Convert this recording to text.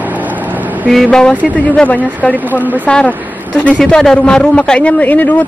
Di bawah situ juga banyak sekali pohon besar. Terus di situ ada rumah-rumah. Kayaknya ini dulu.